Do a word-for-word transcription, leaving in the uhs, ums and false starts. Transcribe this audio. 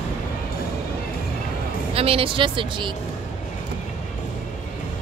I mean, it's just a Jeep.